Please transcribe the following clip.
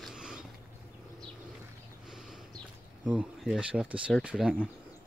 Oh, yeah, she'll have to search for that one.